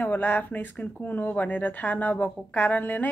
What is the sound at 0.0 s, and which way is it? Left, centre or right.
Speech, left.